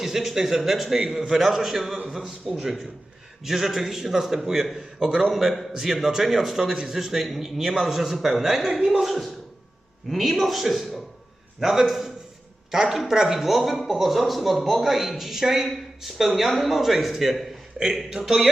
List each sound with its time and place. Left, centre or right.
0.0 s a man's voice: centre
2.2 s a man's voice: centre
6.2 s a man's voice: centre
17.8 s speech: centre
18.3 s a man's voice: centre